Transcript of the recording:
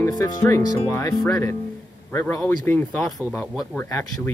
The fifth string, so why fret it? Right? We're always being thoughtful about what we're actually